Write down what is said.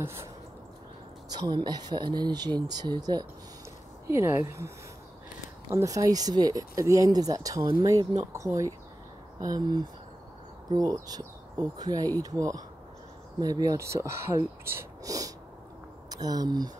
Of time, effort and energy into that, on the face of it, at the end of that time, may have not quite brought or created what maybe I'd sort of hoped.